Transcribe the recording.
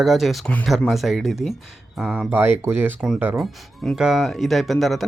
చేసుకుంటారు మా సైడ్ ఇది, బాగా ఎక్కువ చేసుకుంటారు. ఇంకా ఇది అయిపోయిన తర్వాత.